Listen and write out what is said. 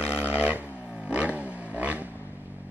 (no speech)